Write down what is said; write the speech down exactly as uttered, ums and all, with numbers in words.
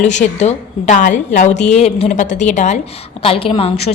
আলু সেদ্ধ, ডাল, লাউ দিয়ে ধনেপাতা দিয়ে ডাল, কালকের মাংস।